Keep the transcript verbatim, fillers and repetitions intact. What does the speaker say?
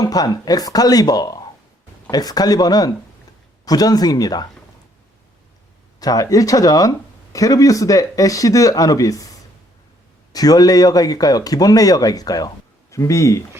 판 엑스칼리버. 엑스칼리버는 부전승입니다. 자, 일 차전 케르비우스 대 애시드 아누비스. Dual layer가 이길까요? 기본 layer가 이길까요? 준비.